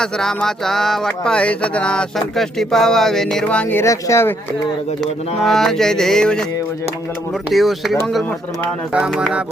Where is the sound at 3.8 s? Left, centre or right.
Left.